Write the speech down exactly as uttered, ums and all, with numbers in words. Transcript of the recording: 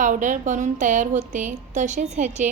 Powder बनवून तयार होते. तसेच ह्याचे.